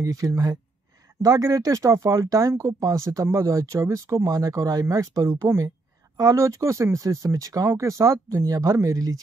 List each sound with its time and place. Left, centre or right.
0.0 s speech: right